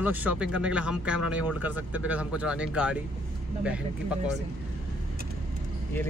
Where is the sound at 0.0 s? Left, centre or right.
Centre.